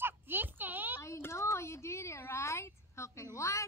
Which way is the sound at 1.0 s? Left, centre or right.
Left.